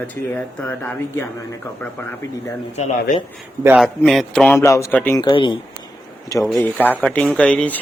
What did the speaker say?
પછી એ તરત આવી ગયા અમે અને કપડાં પણ આપી દીધા ને ચાલો હવે મેં ત્રણ બ્લાઉઝ કટિંગ કરી. જો, હવે એક આ કટિંગ કરી છે.